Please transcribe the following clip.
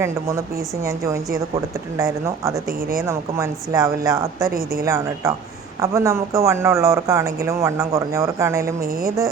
2-3 piece ഞാൻ join ചെയ്ത് കൊടുത്തിട്ടുണ്ടായിരുന്നു. അത് തീരെ നമുക്ക് മനസ്സിലാവില്ല അത്ത രീതിയിലാണ് കേട്ടോ. അപ്പോൾ നമുക്ക് വണ്ണമുള്ളവർക്കാണെങ്കിലും വണ്ണം കുറഞ്ഞവർക്കാണെങ്കിലും ഏത്